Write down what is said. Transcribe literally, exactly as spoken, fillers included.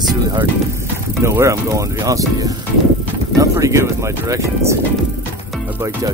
It's really hard to know where I'm going, to be honest with you. I'm pretty good with my directions. I biked out.